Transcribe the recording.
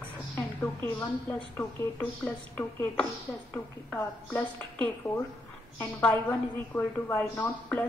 And 2k1 plus 2k2 plus 2k3 plus 2k plus k4, and y1 is equal to y0 plus.